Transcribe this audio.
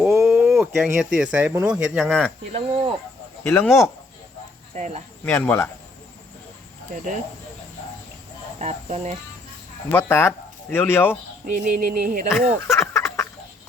โอ้แกงเห็ดติใส่บ่หนูเห็ดหยังอ่ะ เห็ดละโงก เห็ดละโงก ใช่ล่ะ แม่นบ่ล่ะ เดี๋ยวเด้อตัดก่อนเนี่ย บ่ตัดเลียว นี่นี่นี่นี่เห็ดละโงก